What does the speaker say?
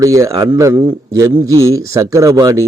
அண்ணன் எம்ஜி சக்கரபாணி.